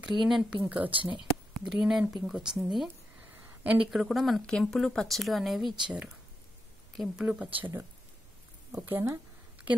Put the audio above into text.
Green and pink వచ్చినాయి, green and pink వచ్చింది. And ఇక్కడ కూడా మనకి కెంపులు పచ్చలు అనేవి ఇచ్చారు, కెంపులు పచ్చలు, ఓకేనా. కింద.